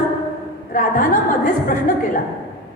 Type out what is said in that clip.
राधानं मध्येच प्रश्न केला.